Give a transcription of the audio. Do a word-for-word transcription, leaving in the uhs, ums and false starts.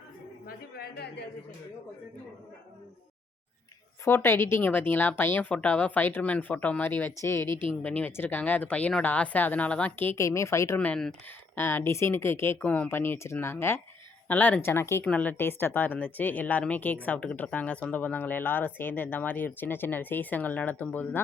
Photo எடிட்டிங்கை பார்த்தீங்களா? பையன் ஃபோட்டோவை ஃபைட்டர்மேன் ஃபோட்டோ மாதிரி வச்சு எடிட்டிங் பண்ணி வச்சுருக்காங்க. அது பையனோட ஆசை. அதனால தான் கேக்கையுமே ஃபைட்டர்மேன் டிசைனுக்கு கேக்கும் பண்ணி வச்சுருந்தாங்க. நல்லா இருந்துச்சு. ஆனால் கேக் நல்லா டேஸ்ட்டாக தான் இருந்துச்சு. எல்லாருமே கேக் சாப்பிட்டுக்கிட்டு இருக்காங்க. சொந்த பந்தங்கள் எல்லாரும் சேர்ந்து இந்த மாதிரி ஒரு சின்ன சின்ன விசேஷங்கள் நடத்தும் போது தான்.